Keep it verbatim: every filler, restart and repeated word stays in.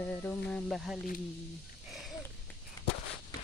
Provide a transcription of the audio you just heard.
Rumah Mbah Ali.